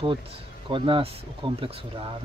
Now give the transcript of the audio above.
Put kod nas u kompleksu Ravne.